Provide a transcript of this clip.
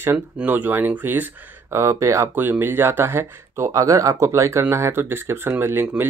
No joining fees पे आपको ये मिल जाता है। तो अगर आपको अप्लाई करना है तो डिस्क्रिप्शन में लिंक मिल।